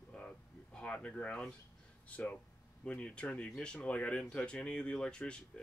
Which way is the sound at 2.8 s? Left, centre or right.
Centre.